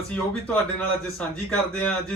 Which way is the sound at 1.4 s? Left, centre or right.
Centre.